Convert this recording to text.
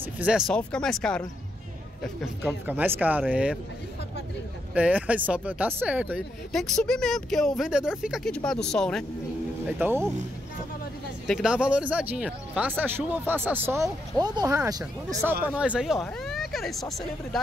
Se fizer sol, fica mais caro, né? Fica mais caro, é. É, aí só tá certo. Aí tem que subir mesmo, porque o vendedor fica aqui debaixo do sol, né? Então tem que dar uma valorizadinha. Faça chuva ou faça sol. Ô, Borracha, manda um salve pra nós aí, ó. É, cara, é só celebridade.